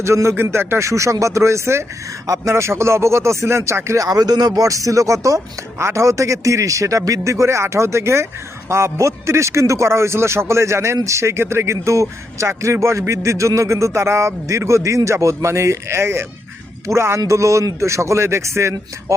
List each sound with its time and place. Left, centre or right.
0.0 s speech: right
0.9 s a man's voice: right
2.2 s speech: right
2.5 s a man's voice: right
4.0 s a man's voice: right